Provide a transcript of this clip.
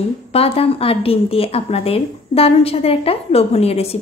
বাদাম আর ডিম দিয়ে আপনাদের দারুণ স্বাদের একটা লোভনীয় রেসিপি।